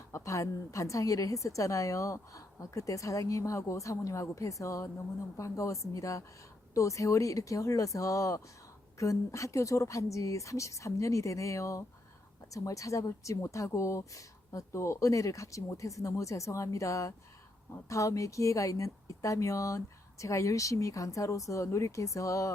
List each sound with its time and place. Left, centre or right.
0.1 s a woman's voice: left